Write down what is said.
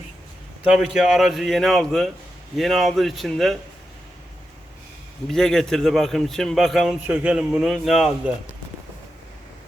Tabii ki aracı yeni aldı. Yeni aldığı için de bize getirdi bakım için. Bakalım sökelim bunu ne halde.